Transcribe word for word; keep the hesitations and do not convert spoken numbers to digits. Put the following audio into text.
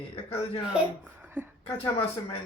Yakalayacağım. Kaçamazsın ben.